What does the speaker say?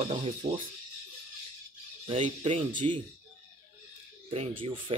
Dar um reforço, né? E prendi o ferro.